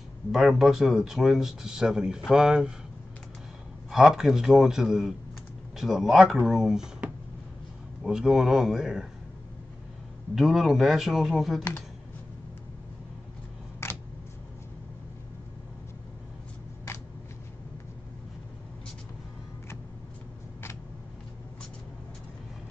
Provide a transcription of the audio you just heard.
Byron Buxton of the Twins to 75. Hopkins going to the locker room. What's going on there? Doolittle Nationals 150.